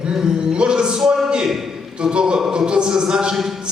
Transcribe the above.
може, сотні, то це значить.